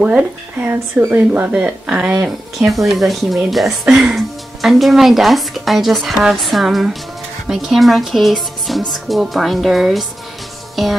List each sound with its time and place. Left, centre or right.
0.0 s speech: centre
2.7 s speech: centre